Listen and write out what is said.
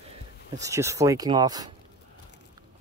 It's just flaking off.